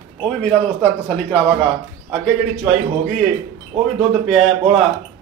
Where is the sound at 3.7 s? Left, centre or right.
Right.